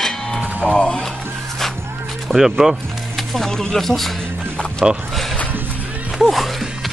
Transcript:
Det var kjempebra. Faen, det var tungt løft, ass. Ja.